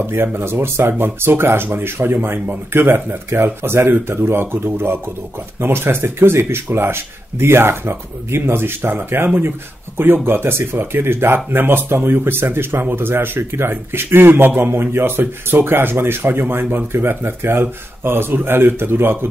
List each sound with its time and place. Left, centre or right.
0.0 s speech: right